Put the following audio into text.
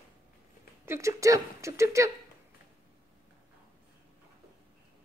쭉쭉쭉 쭉쭉쭉.